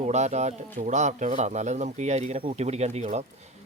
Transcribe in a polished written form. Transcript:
ചൂടാറ്റണം, എന്നാലേ നമുക്ക് ഈ അരി ഇങ്ങനെ കൂട്ടി പിടിക്കാണ്ടിരിക്കുള്ളൂ.